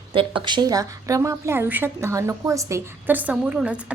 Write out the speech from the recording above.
तर अक्षयला रमा आपल्या आयुष्यात नको असते तर समोरूनच.